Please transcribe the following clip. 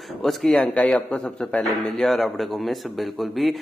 उसकी जानकारी आपको सबसे पहले मिल जाए और आप वीडियो को मिस बिल्कुल भी।